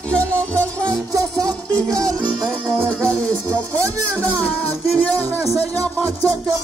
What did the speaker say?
Que los del rancho San Miguel, Vengo de Jalisco. Pues bien, aquí viene, se llama Choque.